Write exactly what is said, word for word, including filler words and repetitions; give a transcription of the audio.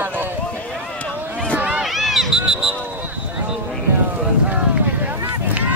They ran into each other.